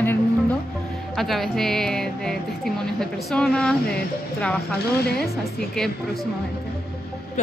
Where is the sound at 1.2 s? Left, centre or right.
Centre.